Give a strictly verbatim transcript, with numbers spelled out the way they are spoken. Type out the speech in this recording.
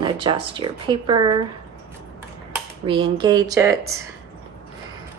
Adjust your paper, re-engage it.